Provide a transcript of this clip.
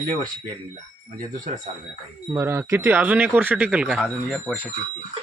पहिल्या वर्षी पेरणीला, म्हणजे दुसरं साल आहे काही. बरं, किती अजून एक वर्ष टिकेल काय? अजून एक वर्ष टिकते.